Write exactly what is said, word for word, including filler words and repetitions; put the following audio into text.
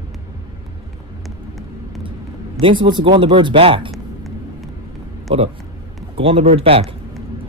I think I'm supposed to go on the bird's back. Hold up. Go on the bird's back.